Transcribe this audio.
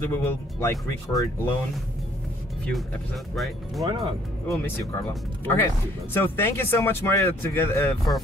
We will like record alone a few episodes, right? Why not? We will miss you, Carlo. Okay, so thank you so much, Mario, together for.